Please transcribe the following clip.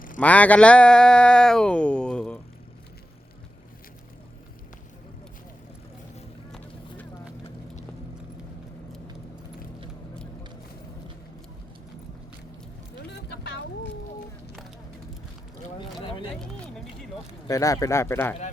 มากันแล้ว ไปได้ ไปได้ ไปได้